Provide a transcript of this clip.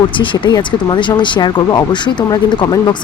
করছি সেটাই আজকে তোমাদের সঙ্গে শেয়ার করবো। অবশ্যই তোমরা কিন্তু কমেন্ট বক্সে।